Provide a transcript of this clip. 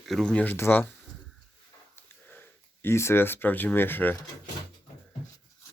Również dwa. I sobie sprawdzimy jeszcze.